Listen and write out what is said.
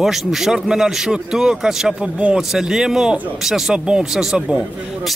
Është më short me na lëshu toka që po bohet, se lemo pse s'o bon, pse s'o bon.